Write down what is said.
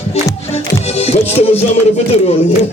Бачите, ми з вами репетирували, ні?